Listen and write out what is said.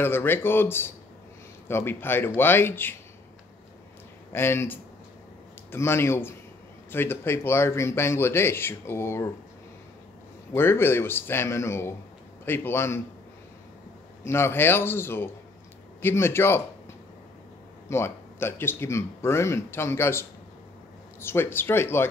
Of the records, they'll be paid a wage, and the money will feed the people over in Bangladesh or wherever there was famine or people on no houses, or give them a job. Like, just give them a broom and tell them go sweep the street. Like.